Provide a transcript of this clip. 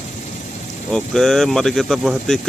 Oke, mari kita perhatikan.